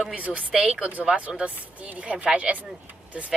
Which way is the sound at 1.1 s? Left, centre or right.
Right.